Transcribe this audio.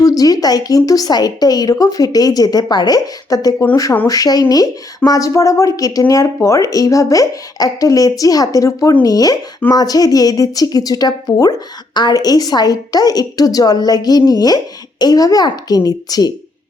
সুজির, তাই কিন্তু সাইডটা এইরকম ফেটেই যেতে পারে, তাতে কোনো সমস্যাই নেই। মাঝ বরাবর কেটে নেওয়ার পর এইভাবে একটা লেচি হাতের উপর নিয়ে মাঝে দিয়ে দিচ্ছি কিছুটা পুর, আর এই সাইডটা একটু জল লাগিয়ে নিয়ে এইভাবে আটকে নিচ্ছি।